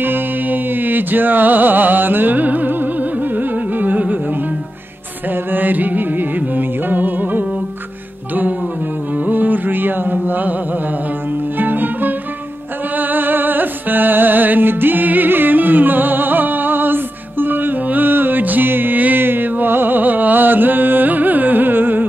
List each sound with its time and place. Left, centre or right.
0.0 s music: right
5.3 s music: right
9.2 s music: right
10.1 s mantra: right
11.5 s music: right